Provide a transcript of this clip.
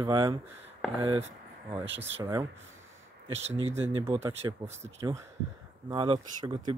O, jeszcze strzelają. Jeszcze nigdy nie było tak ciepło w styczniu. No ale od przyszłego tygodnia.